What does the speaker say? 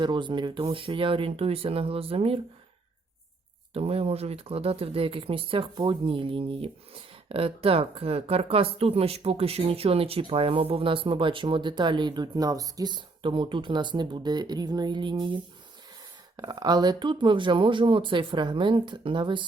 Розмірів, тому що я орієнтуюся на глазомір, тому я можу відкладати в деяких місцях по одній лінії. Так, каркас тут ми ж поки що нічого не чіпаємо, бо в нас, ми бачимо, деталі йдуть навскіз, тому тут в нас не буде рівної лінії. Але тут ми вже можемо цей фрагмент навести.